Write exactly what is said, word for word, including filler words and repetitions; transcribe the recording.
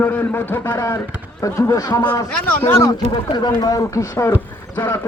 মধ্যপাড়ার যুব সমাজ, তরুণ যুবক এবং নল কিশোর যারা।